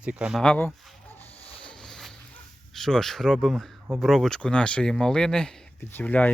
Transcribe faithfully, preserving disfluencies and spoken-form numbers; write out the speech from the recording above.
Каналу. Що ж, робимо обробочку нашої малини, підживляємо.